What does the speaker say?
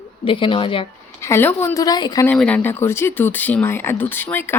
দেখে নেওয়া যাক। হ্যালো বন্ধুরা, এখানে আমি রান্না করছি দুধ সিমাই। আর দুধ সিমাই।